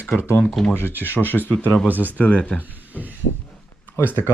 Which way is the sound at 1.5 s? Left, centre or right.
Left.